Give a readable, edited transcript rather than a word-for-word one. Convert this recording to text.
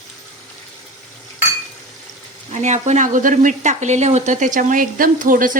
आणि आपण अगोदर मीठ टाकलेलं होतं, त्याच्यामुळे एकदम थोडंसं.